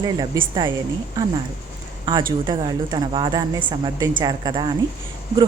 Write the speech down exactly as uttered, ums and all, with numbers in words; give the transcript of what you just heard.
లభిస్తాయని అన్నారు. ఆ జూదగాళ్ళు తన వాదాన్నే సమర్థించారు కదా అని. గృహ.